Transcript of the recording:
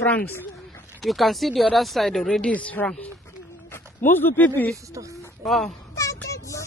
France. You can see the other side already is France. Musst du pipi? Wow.